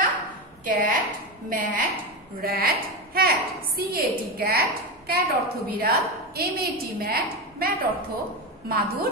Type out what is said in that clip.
Cat, mat, rat, hat. CAT cat, cat অর্থ বিড়াল। MAT mat, mat অর্থ মাদুর।